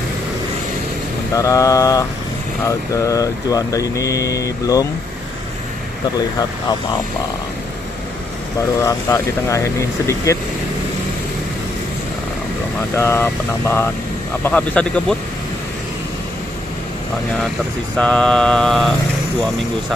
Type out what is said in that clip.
Sementara halte Juanda ini belum terlihat apa-apa. Baru rangka di tengah ini sedikit. Nah, belum ada penambahan. Apakah bisa dikebut? Hanya tersisa 2 minggu.